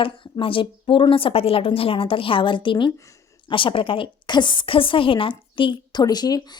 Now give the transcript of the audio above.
माझे पूर्ण चपाती लाटून झाल्यानंतर ह्यावरती मी अशा प्रकारे खसखस आहे ना ती थोडीशी.